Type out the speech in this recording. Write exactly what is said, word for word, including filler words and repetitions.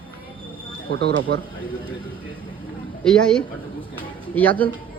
Photographer. ए या, ए ए, या चल.